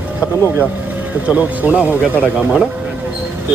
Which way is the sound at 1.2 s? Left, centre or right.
Right.